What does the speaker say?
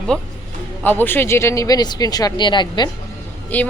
অবশ্যই যেটা নেবেন স্ক্রিনশট নিয়ে রাখবেন।